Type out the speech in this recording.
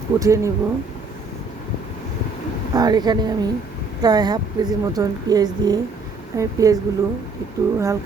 উঠিয়ে নিব। আর এখানে আমি প্রায় হাফ কেজির মতন পেঁয়াজ দিয়ে আমি পেঁয়াজগুলো একটু হালকা।